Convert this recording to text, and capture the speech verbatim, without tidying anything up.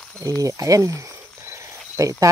Ih a en peih ta.